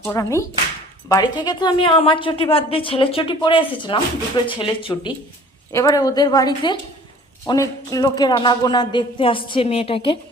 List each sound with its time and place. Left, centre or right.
0.1 s a woman's voice: centre